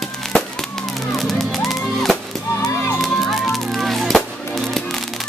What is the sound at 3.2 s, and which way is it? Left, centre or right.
Music, centre.